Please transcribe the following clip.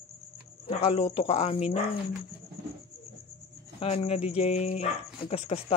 Nakaluto ka aminen. Haan nga diay agkaskasta.